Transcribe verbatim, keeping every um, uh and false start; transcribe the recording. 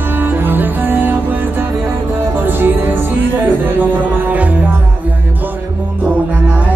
Pero dejaré la puerta abierta por si decides. Yo tengo forma de cara, viaje por el mundo. Una.